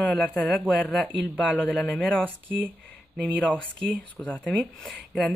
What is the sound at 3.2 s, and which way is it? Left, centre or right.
Speech, centre.